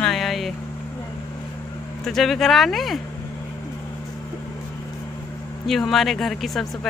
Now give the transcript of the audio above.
आया ये तुझे भी कराने। ये हमारे घर की सबसे।